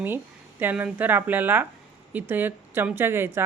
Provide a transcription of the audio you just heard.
मी. त्यानंतर आपल्याला इथं एक चमचा घ्यायचा.